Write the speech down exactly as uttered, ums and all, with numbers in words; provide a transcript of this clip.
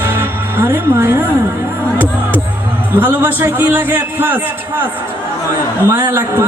আরে মায়া, ভালোবাসায় কি লাগে? এট ফার্স্ট মায়া লাগতো।